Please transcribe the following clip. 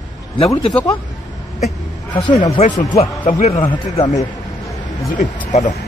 Il a voulu te faire quoi? Eh, de toute façon, il a envoyé son doigt. Ça voulait rentrer dans mes... Pardon.